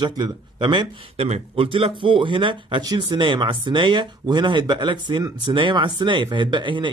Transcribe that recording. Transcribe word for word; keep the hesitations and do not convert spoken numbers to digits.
بالشكل ده. تمام تمام. قلت لك فوق هنا هتشيل سنايه مع السنايه، وهنا هيتبقى لك سن... سنايه مع السنايه، فهيتبقى هنا.